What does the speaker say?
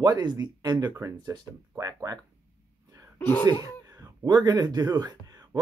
What is the endocrine system? Quack, quack. You see, we're gonna do